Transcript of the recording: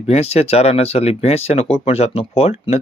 ભેંસ છે, ચારા નસલની ભેંસ છે અને કોઈ પણ જાતનો ફોલ્ટ નથી.